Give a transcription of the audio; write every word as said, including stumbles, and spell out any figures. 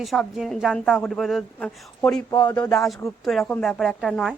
সব জানতা হরিপদ হরিপদ দাশগুপ্ত এরকম ব্যাপার একটা নয়।